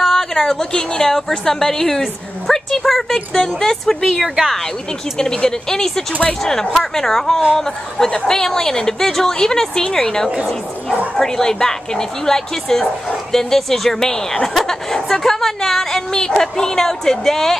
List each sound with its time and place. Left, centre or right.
0.0 s a woman's voice: centre